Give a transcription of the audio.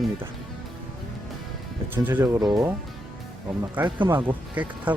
입니다. 전체적으로 너무나 깔끔하고 깨끗하고.